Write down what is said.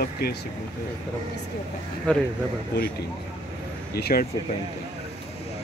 सबके सिग्नेचर। अरे ज़बरदस्त। पूरी टीम ये शर्ट को पहनते हैं।